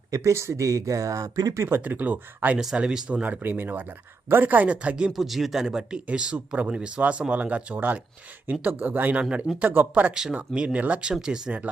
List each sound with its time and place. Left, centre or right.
0.1 s speech: right
1.6 s speech: right
3.4 s speech: right
10.2 s speech: centre